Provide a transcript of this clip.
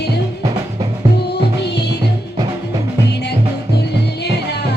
ഭൂമിയിലും നിനക്കു തുല്യനാ.